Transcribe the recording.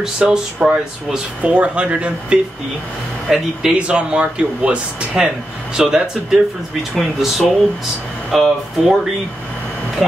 Sales price was 450 and the days on market was 10. So that's a difference between the solds of 40.